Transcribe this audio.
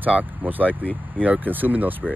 TikTok, most likely, you know, consuming those spirits.